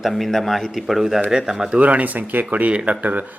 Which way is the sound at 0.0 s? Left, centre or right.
Centre.